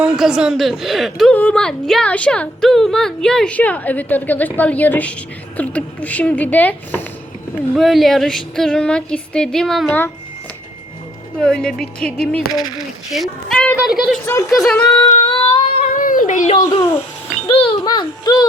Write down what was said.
Kazandı. Duman yaşa, Duman yaşa. Evet arkadaşlar, yarıştırdık şimdi de böyle yarıştırmak istedim ama böyle bir kedimiz olduğu için. Evet arkadaşlar, kazanan belli oldu. Duman, Duman.